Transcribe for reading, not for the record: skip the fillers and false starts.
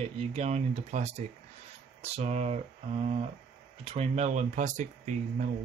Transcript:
You're going into plastic. So between metal and plastic, the metal